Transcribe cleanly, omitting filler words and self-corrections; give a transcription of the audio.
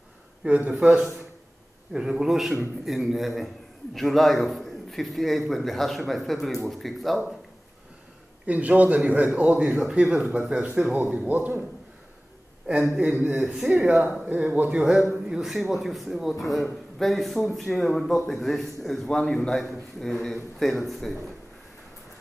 You had the first revolution in July of 58 when the Hashemite family was kicked out. In Jordan you had all these upheavals, but they're still holding water. And in Syria, what you have, you see what you have. Very soon Syria will not exist as one united tailored state.